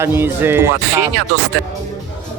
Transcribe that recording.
Ułatwienia dostępu.